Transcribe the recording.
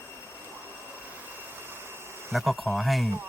แล้วก็ขอให้